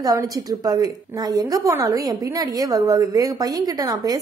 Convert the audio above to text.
கவனிச்சிட்டு இருப்பாரு. நான் எங்க போனாலும் என் பின்னாடியே வருவாரு. வேறு பையன் கிட்ட நான் பேச